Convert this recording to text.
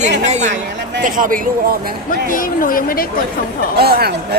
ยิงแม่ยิงจะเข้าไปอีกลูกรอบนะ เมื่อกี้หนูยังไม่ได้กดของผอ เอออ่ะ